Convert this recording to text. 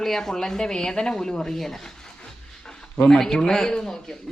ആ പൊള്ളലിന്റെ വേദന പോലും അറിയല. അപ്പോൾ മറ്റുള്ള നോക്കിയോ.